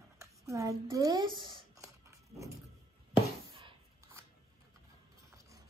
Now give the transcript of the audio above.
Like this.